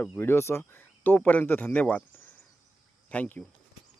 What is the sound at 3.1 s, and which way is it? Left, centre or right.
Speech, left.